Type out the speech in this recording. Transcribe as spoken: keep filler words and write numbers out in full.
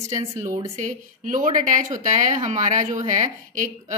Load से। Load attach होता है हमारा जो है एक।